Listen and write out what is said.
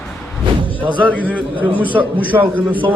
Pazar günü tüm Muş halkının Soma